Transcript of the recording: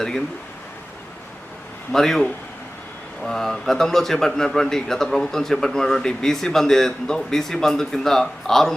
జరిగింది. మరియు గతంలో చేపట్టినటువంటి, గత ప్రభుత్వం చేపట్టినటువంటి బీసీ బంద్ ఏదైతుందో, బీసీ బంద్ కింద 6